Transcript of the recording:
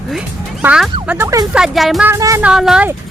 เฮ้ยป๋ามันต้องเป็นสัตว์ใหญ่มากแน่นอนเลย